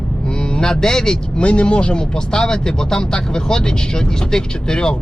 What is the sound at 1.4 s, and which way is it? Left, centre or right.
Speech, left.